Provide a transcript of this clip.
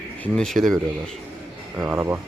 Şimdi şey de veriyorlar. Araba.